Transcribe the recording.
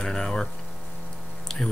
An hour. It